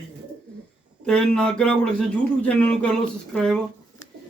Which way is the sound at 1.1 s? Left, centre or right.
Centre.